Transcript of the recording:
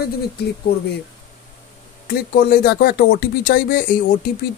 তুমি ক্লিক করবে। ক্লিক করলেই দেখো একটা ওটিপি চাইবে, এই ওটিপি।